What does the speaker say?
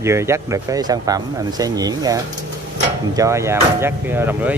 Vừa dắt được cái sản phẩm mình xay nhuyễn ra, mình cho vào mình dắt lòng lưới.